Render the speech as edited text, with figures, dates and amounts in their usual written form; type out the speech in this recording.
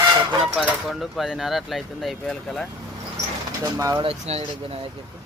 పొద్దున 11, 10:30 అట్లా అవుతుంది అయిపోయాలి కదా. సో మావాడు వచ్చినా చూడు గుణ దగ్గరికి.